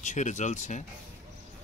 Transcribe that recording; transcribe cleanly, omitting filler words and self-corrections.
अच्छे रिजल्ट्स हैं।